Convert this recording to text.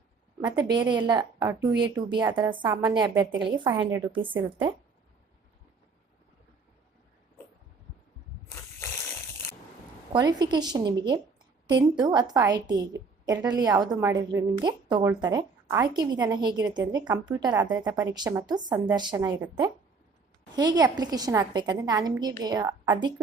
ಮತ್ತು ಬೇರೆ ಎಲ್ಲ 2A, 2B ಆ ಥರ ಸಾಮಾನ್ಯ ಅಭ್ಯರ್ಥಿಗಳಿಗೆ ₹500 ಇರುತ್ತೆ. ಕ್ವಾಲಿಫಿಕೇಷನ್ ನಿಮಗೆ 10th ಅಥವಾ ITI ಎರಡರಲ್ಲಿ ಯಾವುದು ಮಾಡಿದ್ರು ನಿಮಗೆ ತೊಗೊಳ್ತಾರೆ. ಆಯ್ಕೆ ವಿಧಾನ ಹೇಗಿರುತ್ತೆ ಅಂದರೆ ಕಂಪ್ಯೂಟರ್ ಆಧಾರಿತ ಪರೀಕ್ಷೆ ಮತ್ತು ಸಂದರ್ಶನ ಇರುತ್ತೆ. ಹೇಗೆ ಅಪ್ಲಿಕೇಶನ್ ಹಾಕಬೇಕಂದ್ರೆ ನಾನು ನಿಮಗೆ ಅಧಿಕೃತ.